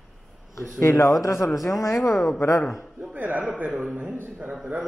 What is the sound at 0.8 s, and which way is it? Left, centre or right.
A man's voice, left.